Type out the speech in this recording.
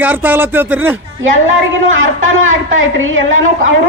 ಅರ್ಥ ಆಗ್ಲತ್ತೈತ್ರಿ? ಎಲ್ಲರಿಗೂ ಅರ್ಥನೂ ಆಗ್ತಾ ಐತ್ರಿ, ಎಲ್ಲಾನು ಅವರು.